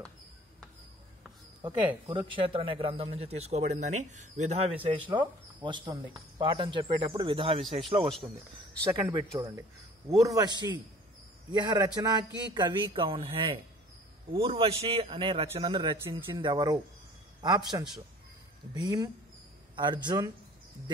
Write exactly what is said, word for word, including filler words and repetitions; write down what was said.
Okay, Kurukshetra అనే గ్రంథం నుంచి తీసుకోబడిందని విధా విశేషలో వస్తుంది. పాఠం చెప్పేటప్పుడు విధా విశేషలో వస్తుంది. సెకండ్ బిట్ చూడండి. ఊర్వశి యహ రచనాకి కవి కౌన్ హై? ఊర్వశి అనే రచనను రచించింది ఎవరు? ఆప్షన్స్ భీమ్, అర్జున్.